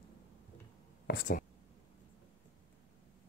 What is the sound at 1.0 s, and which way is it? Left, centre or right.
Speech, left.